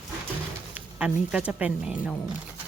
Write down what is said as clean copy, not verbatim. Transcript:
อันนี้ก็จะเป็นเมนู